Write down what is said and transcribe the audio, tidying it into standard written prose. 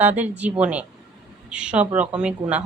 তাদের জীবনে সব রকমের গুনাহ।